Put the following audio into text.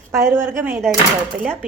പയറുവർഗ്ഗം ഏതായാലും കുഴപ്പമില്ല.